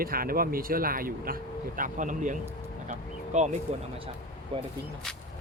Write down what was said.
นิษฐานได้ว่ามีเชื้อราอยู่นะอยู่ตามท่อน้ำเลี้ยงนะครับ ก็ไม่ควรเอามาใช้ควรจะทิ้งนะ